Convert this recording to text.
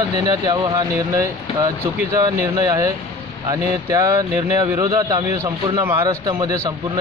देण्यात यावं. हा निर्णय चुकीचा निर्णय आहे आणि त्या निर्णयाविरोधात आम्ही संपूर्ण महाराष्ट्रामध्ये संपूर्ण.